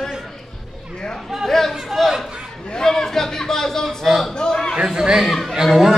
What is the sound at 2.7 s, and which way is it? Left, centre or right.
Chatter, centre.